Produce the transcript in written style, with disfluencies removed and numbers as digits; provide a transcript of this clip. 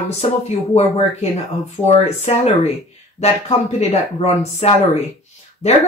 Some of you who are working for salary, that company that runs salary, they're